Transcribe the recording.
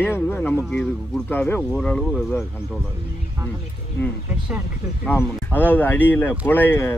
நமக்கு இதுக்கு கொடுத்தாவே ஓரளவு கண்ட்ரோல் ஆகுது. ஆமாங்க. அதாவது அடியில் குலை.